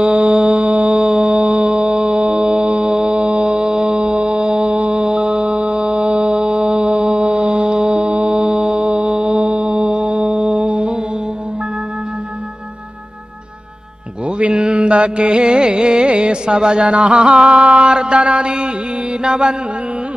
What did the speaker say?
Govinda Keshava Janardhana Deenabandhu.